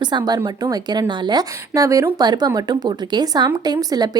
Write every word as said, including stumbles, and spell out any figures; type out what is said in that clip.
சாம்பார் மட்டும் வைக்கிறனால நான் வெறும் பருப்பை மட்டும் போட்டிருக்கேன். சம்டைம்ஸ் சில பேர்.